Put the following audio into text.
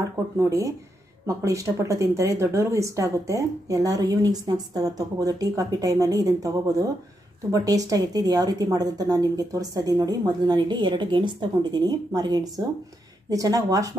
ಮಾಡಿಕೊಟ್ಟು ನೋಡಿ, ಮಕ್ಕಳು ಇಷ್ಟಪಟ್ಟು ತಿಂತಾರೆ, ದೊಡ್ಡವ್ರಿಗೂ ಇಷ್ಟ ಆಗುತ್ತೆ. ಎಲ್ಲರೂ ಈವ್ನಿಂಗ್ ಸ್ನ್ಯಾಕ್ಸ್ ತೊಗೋಬೋದು, ಟೀ ಕಾಫಿ ಟೈಮಲ್ಲಿ ಇದನ್ನು ತೊಗೋಬೋದು. ತುಂಬ ಟೇಸ್ಟಾಗಿರುತ್ತೆ. ಇದು ಯಾವ ರೀತಿ ಮಾಡೋದಂತ ನಾನು ನಿಮಗೆ ತೋರಿಸ್ತಾ ಇದ್ದೀನಿ ನೋಡಿ. ಮೊದಲು ನಾನಿಲ್ಲಿ 2 ಗೆಣಸು ತೊಗೊಂಡಿದ್ದೀನಿ, ಮರಗೆಣಸು. ಇದು ಚೆನ್ನಾಗಿ ವಾಶ್.